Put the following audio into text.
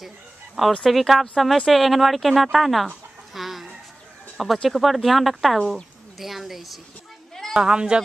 और सेविका आप समय से आंगनबाड़ी केंद्र आता है ना? हाँ। और बच्चे के ऊपर ध्यान रखता है वो? ध्यान दै छी। हम जब।